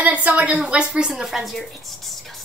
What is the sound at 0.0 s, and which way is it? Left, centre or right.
A woman's voice, right.